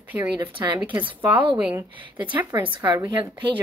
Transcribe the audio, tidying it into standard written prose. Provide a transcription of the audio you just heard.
Period of time, because following the Temperance card, we have the Page